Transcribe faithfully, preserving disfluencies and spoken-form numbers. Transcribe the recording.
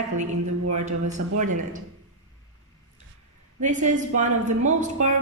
In the word of a subordinate. This is one of the most powerful.